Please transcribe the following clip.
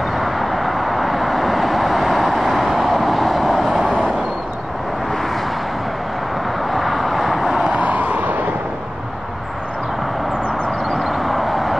(no speech)